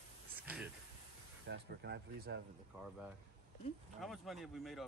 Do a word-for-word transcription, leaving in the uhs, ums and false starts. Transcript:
This kid. Casper, can I please have the car back? Hmm? How much money have we made off?